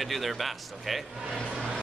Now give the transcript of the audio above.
Do their best, okay?